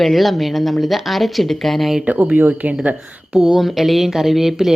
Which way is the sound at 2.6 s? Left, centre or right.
Right.